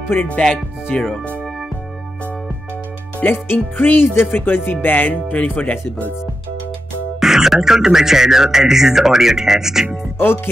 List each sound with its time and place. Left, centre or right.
0.3 s speech: centre
3.2 s speech: left
7.2 s speech: centre
10.1 s speech: left